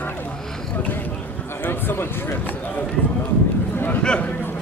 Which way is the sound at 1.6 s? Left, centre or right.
Left.